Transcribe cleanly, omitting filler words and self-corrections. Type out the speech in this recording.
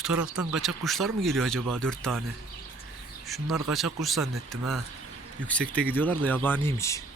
Bu taraftan kaçak kuşlar mı geliyor acaba, 4 tane? Şunlar kaçak kuş zannettim ha. Yüksekte gidiyorlar da yabaniymiş.